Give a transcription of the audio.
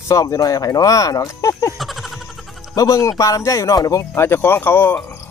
ซ่อมสิหน่อยไผเนาะเนาะ มาเบิ่งปลาลำไยอยู่น้องเดี๋ยวผมเจ้าของเขา